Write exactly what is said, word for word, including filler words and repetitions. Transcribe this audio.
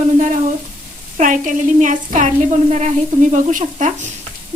बनवणार आहोत. फ्राय केलेली मी आज कारले बनवणार आहे, तुम्ही बघू शकता.